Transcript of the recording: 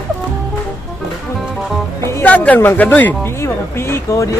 Dagan man ka doy. PE, wa PE ko di.